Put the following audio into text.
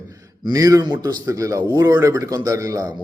ನೀರನ್ನು ಮುಟ್ಟಿಸ್ತಿರ್ಲಿಲ್ಲ, ಊರೊಳಗಡೆ ಬಿಟ್ಕೊಂತ ಇರಲಿಲ್ಲ.